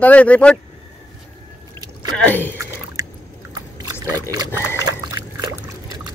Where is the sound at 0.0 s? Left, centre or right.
Centre.